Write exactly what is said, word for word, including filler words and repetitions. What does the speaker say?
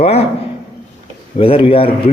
Whether we are.